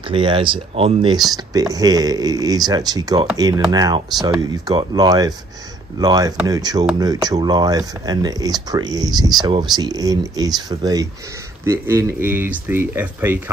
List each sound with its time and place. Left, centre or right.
0.1 s speech: centre